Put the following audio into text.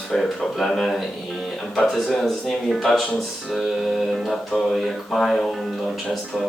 Swoje problemy i empatyzując z nimi, patrząc na to, jak mają, no często.